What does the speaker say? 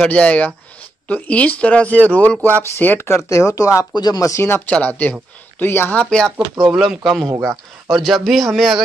हट जाएगा। तो इस तरह से रोल को आप सेट करते हो तो आपको जब मशीन आप चलाते हो तो यहाँ पे आपको प्रॉब्लम कम होगा। और जब भी हमें अगर